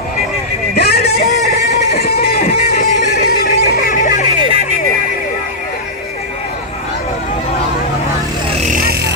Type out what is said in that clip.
درد ما درد شما.